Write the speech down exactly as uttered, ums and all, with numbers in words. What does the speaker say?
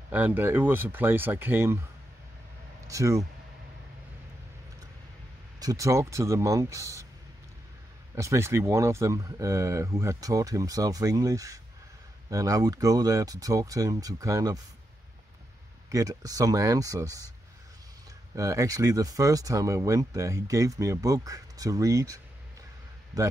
And uh, it was a place I came to to talk to the monks, especially one of them uh, who had taught himself English. And I would go there to talk to him to kind of get some answers. Uh, actually, the first time I went there, he gave me a book to read.